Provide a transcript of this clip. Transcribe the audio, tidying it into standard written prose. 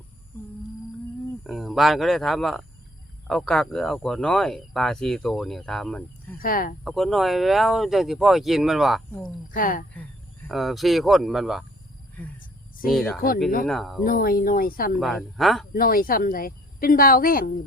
อืม เออบ้านก็เลยถามว่า เอากักหรือเอาขวดน้อยปลาสี่โตเนี่ยถามมัน ค่ะ เอาขวดน้อยแล้วจังสิพ่อกินมันวะ โอ้ ค่ะ ค่ะ เออสี่คนมันวะ ค่ะ นี่ล่ะ สี่คนเนาะ ให้พิจารณาเอา น้อยน้อยซ้ำใด บ้านฮะ น้อยซ้ำใดเป็นบ่าวแว่งนี่